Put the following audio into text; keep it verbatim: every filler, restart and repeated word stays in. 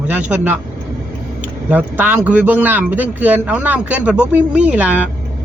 ประชาชนเนาะ แล้วตามขึ้นไปเบิ่งน้ำไปถึงเขื่อนเอาน้ำเขื่อนเพิ่นบ่มีมีล่ะ